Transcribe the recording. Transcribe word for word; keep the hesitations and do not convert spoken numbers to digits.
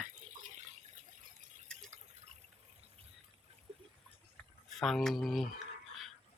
ฝั่ง